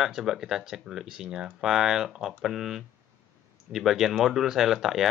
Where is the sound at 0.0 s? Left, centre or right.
Centre.